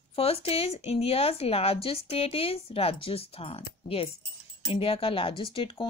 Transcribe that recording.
First is India's largest state is Rajasthan. Yes, India का largest state कौन?